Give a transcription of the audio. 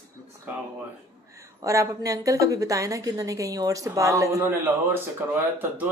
काम हुआ है। और आप अपने अंकल का भी बताएं ना कि उन्होंने कहीं और से बाल हाँ, उन्होंने लाहौर से करवाया था। 2।